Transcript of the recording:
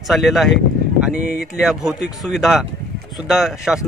चाललेलं आहे आणि इथल्या भौतिक सुविधा सुद्धा शासन.